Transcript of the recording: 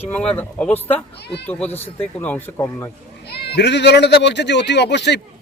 পশ্চিমবাংলার অবস্থা উত্তরপ্রদেশের থেকে কোনো অংশে কম নয়। বিরোধী দলনেতা বলছে যে অতি অবশ্যই।